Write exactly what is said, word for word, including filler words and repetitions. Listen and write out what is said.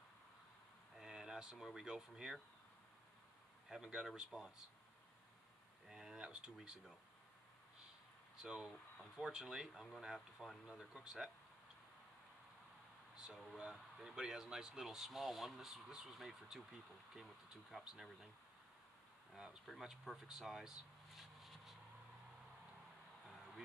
And asked them where we go from here. Haven't got a response. And that was two weeks ago. So unfortunately, I'm gonna have to find another cook set. So uh, if anybody has a nice little small one, this was, this was made for two people. Came with the two cups and everything. Uh, it was pretty much perfect size. Uh, we